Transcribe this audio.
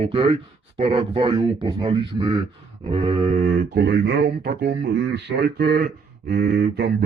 Ok. W Paragwaju poznaliśmy kolejną taką szajkę. Tam